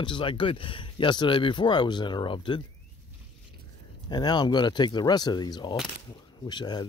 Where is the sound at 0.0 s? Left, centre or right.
Centre.